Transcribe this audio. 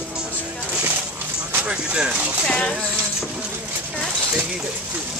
Break it down. Cash.